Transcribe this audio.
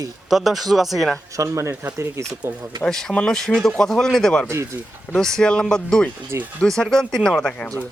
দরদাম সুযোগ আছে কিনা? সম্মানের খাতিরে কিছু কম হবে। ওই সামান্য সীমিত কথা বলে নিতে পারবে। জি জি। এটা সিরিয়াল নাম্বার 2। জি। দুই সাইড করে 3 নাম্বার দেখাই আমরা।